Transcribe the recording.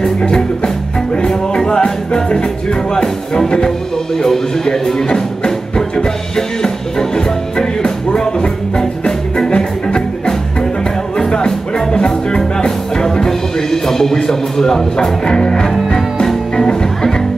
Into the red, where the yellow light is melting into white, and only over lonely ogres are getting into the red. Would you like to do the fortune's button to you, where all the wooden planks are thanking and thanking into the night, where the mail is found, when all the masters mount. I got the tumbleweed, tumbleweed, someone's out of sight.